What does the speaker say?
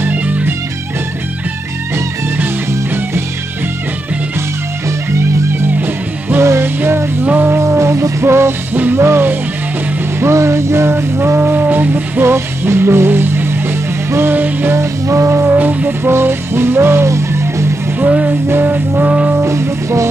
Bringing home the buffalo. Bringing home the buffalo. Bringing home the buffalo. Bringing home the buffalo.